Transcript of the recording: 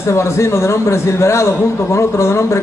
Este barcino de nombre Silverado junto con otro de nombre